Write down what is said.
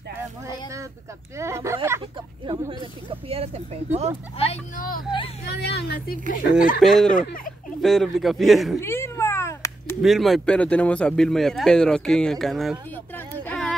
La mujer de Picapiedra. La mujer de Picapiedra te pegó. Ay, no, no vean así que. Pedro Picapiedra. Vilma. Vilma y Pedro, tenemos a Vilma y a Pedro aquí en el canal.